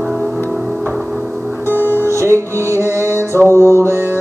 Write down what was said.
Shaky hands holding.